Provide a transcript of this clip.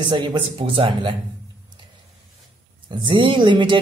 सकेपछि पुग्छ हामीलाई। जी लिमिटेड।